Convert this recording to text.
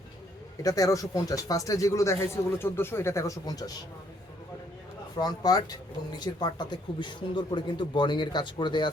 এটা 1350। ফার্স্টে যেগুলো দেখাইছি ওগুলো 1400, এটা 1350। ফ্রন্ট পার্ট এবং নিচের পার্টটাতে খুবই সুন্দর করে কিন্তু বর্নিংয়ের কাজ করে দেওয়া।